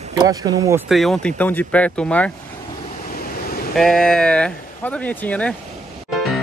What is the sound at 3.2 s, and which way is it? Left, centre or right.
Vehicle, left.